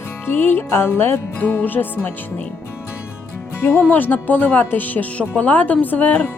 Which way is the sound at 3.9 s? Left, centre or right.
Left.